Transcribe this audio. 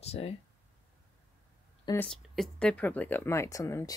So, and they've probably got mites on them